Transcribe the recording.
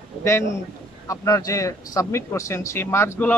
দেন আপনার যে সাবমিট করছেন সেই মার্কসগুলো।